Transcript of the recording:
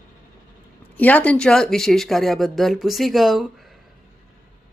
या त्यांच्या विशेष कार्याबद्दल पुसेगाव.